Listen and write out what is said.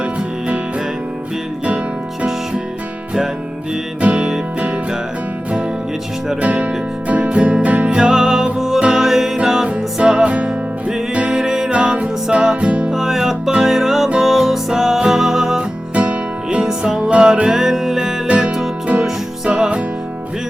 En bilgin kişi kendini bilendir. Geçişler önemli. Bütün dünya buna inansa, bir inansa, hayat bayram olsa, insanlar el ele tutuşsa.